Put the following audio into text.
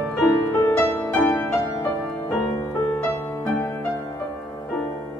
(no speech)